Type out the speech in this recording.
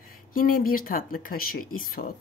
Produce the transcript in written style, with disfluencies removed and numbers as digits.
Yine 1 tatlı kaşığı isot.